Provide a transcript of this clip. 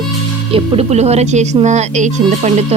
ఎప్పుడు పులిహోర చేసినా ఈ చింతపండుతో.